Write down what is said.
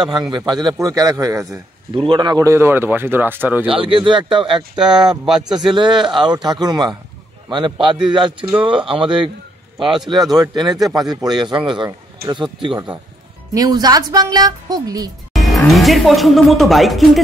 ভাঙবে, পাঁচিলটা পুরো ক্যারাক হয়ে গেছে। দুর্ঘটনা ঘটে যেতে পারে তো, পাশেই তো রাস্তা রয়েছে। কালকে তো একটা বাচ্চা ছেলে আর ও ঠাকুরমা মানে পা দিয়ে যাচ্ছিল, আমাদের পাড়া ছেলেরা ধরে টেনেছে, পাঁচিল পড়ে গেছে সঙ্গে সঙ্গে। এটা সত্যি কথা। নিউজ আজ বাংলা, হুগলি। নিজের পছন্দ মতো বাইক কিনতে।